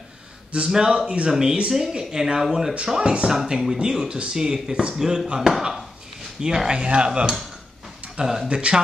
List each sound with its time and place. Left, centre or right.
0.5 s speech: centre
3.3 s speech: centre
8.5 s speech: right